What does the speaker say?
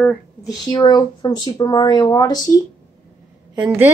The hero from Super Mario Odyssey. And this.